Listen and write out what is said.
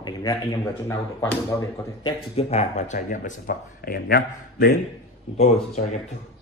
Anh em nhé. Anh em gần chỗ nào có thể qua chỗ đó để có thể test trực tiếp hàng và trải nghiệm về sản phẩm anh em nhé. Đến chúng tôi sẽ cho anh em thử.